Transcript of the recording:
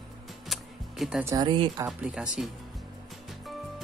Kita cari aplikasi.